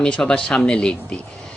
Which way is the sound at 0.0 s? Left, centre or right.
Centre.